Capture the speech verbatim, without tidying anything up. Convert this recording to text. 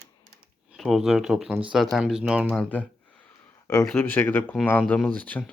Tozları toplamış. Zaten biz normalde örtülü bir şekilde kullandığımız için.